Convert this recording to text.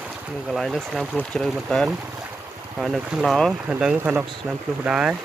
នឹងកន្លែងនេះស្នាមភ្លោះជ្រៅមែនតើហើយនឹងខ្នល់ហើយនឹងខាងនោះស្នាមភ្លោះដែរ។